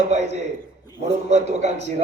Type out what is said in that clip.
पाहिजे. म्हणून महत्वाकांक्षी.